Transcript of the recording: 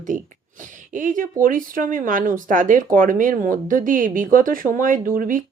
এই যে পরিশ্রমী মানুষ, তাদের কর্মের মধ্য দিয়ে বিগত সময়ে দুর্ভিক্ষ।